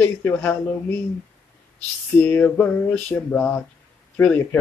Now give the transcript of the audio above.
Through Halloween. Silver Shamrock. It's really a